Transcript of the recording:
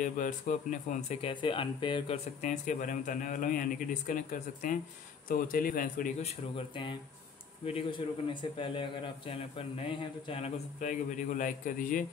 Earbuds को अपने phone से कैसे अनपेयर कर सकते हैं इसके बारे में बताने वाला हूँ, यानी कि डिस्कनेक्ट कर सकते हैं। तो चलिए फ्रेंड्स, वीडियो को शुरू करते हैं। वीडियो को शुरू करने से पहले अगर आप चैनल पर नए हैं तो चैनल को सब्सक्राइब, वीडियो को लाइक कर दीजिए।